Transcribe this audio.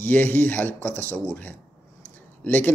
ये ही हेल्प का तसव्वुर है। लेकिन।